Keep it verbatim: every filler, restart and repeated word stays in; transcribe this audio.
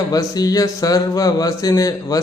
வசிய சர்வ வசினே.